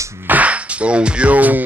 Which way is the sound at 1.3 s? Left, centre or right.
Right.